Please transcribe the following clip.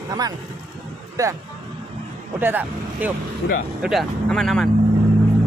Aman. Udah. Udah tak tiup. Udah. Udah, aman aman.